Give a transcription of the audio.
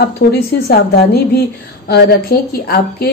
आप थोड़ी सी सावधानी भी रखें कि आपके।